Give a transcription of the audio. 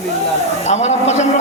আমার আব্বাজান।